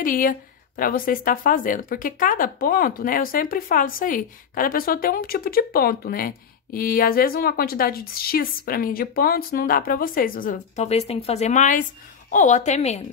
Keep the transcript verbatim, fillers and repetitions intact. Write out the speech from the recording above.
Pra você estar fazendo, porque cada ponto, né, eu sempre falo isso aí, cada pessoa tem um tipo de ponto, né, e às vezes uma quantidade de X pra mim de pontos não dá pra vocês, você talvez tenha que fazer mais ou até menos.